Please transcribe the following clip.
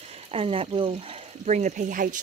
And that will bring the pH